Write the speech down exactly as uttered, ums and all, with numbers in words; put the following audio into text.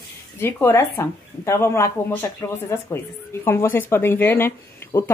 De coração. Então vamos lá que eu vou mostrar aqui pra vocês as coisas. E como vocês podem ver, né, o